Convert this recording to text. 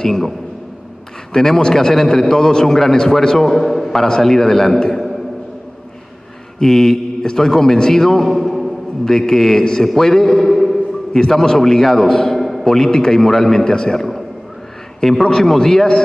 Tenemos que hacer entre todos un gran esfuerzo para salir adelante. Y estoy convencido de que se puede y estamos obligados política y moralmente a hacerlo. En próximos días.